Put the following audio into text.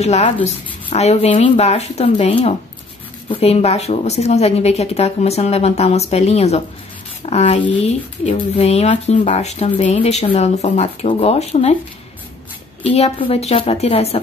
Lados, aí eu venho embaixo também, ó. Porque embaixo, vocês conseguem ver que aqui tá começando a levantar umas pelinhas, ó. Aí, eu venho aqui embaixo também, deixando ela no formato que eu gosto, né? E aproveito já pra tirar essa